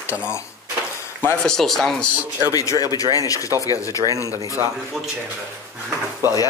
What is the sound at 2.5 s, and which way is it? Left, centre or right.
A man's voice, left.